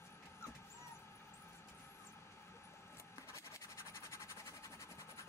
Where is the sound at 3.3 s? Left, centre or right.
Left.